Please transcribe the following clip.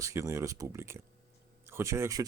Східної Республіки. Хоча, якщо